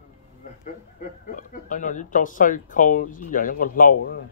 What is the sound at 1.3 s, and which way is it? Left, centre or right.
Speech, left.